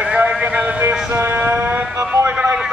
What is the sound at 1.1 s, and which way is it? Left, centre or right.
Music, right.